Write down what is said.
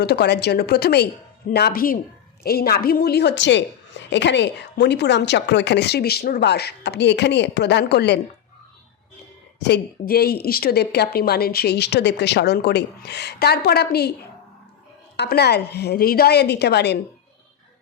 করার জন্য প্রথমেই নাভি, এই নাভিমূলই হচ্ছে এখানে মণিপুরম চক্র, এখানে শ্রী বিষ্ণুর বাস। আপনি এখানে প্রদান করলেন সেই যেই ইষ্টদেবকে আপনি মানেন সেই ইষ্টদেবকে স্মরণ করে। তারপর আপনি আপনার হৃদয়ে দিতে পারেন।